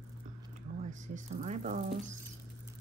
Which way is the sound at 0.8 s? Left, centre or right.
Right.